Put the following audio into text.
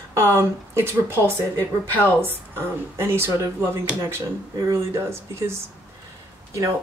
It's repulsive. It repels any sort of loving connection. It really does, because, you know,